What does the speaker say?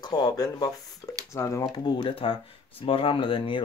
Kabeln bara så här, den var på bordet här. Så bara ramlade den ner.